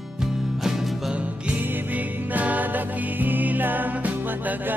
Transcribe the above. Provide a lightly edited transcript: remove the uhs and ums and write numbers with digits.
At pag-ibig na dakilang matagal.